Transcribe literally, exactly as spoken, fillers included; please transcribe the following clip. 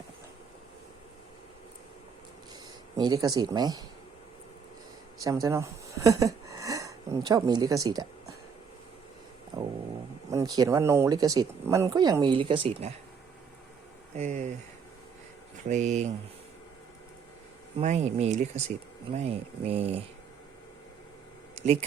มีลิขสิทธิ์ไหม ช่างมันเถอะเนาะ มันชอบมีลิขสิทธิ์อ่ะ เอามันเขียนว่า no ลิขสิทธิ์ มันก็ยังมีลิขสิทธิ์นะ เออ เพลง ไม่มีลิขสิทธิ์ ไม่มี ลิข